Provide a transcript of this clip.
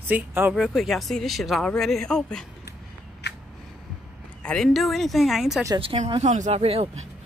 See? Oh, real quick, y'all see this shit's already open. I didn't do anything. I ain't touch it. I just came around the corner. It's already open.